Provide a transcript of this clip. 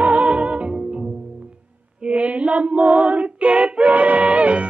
El amor que florece.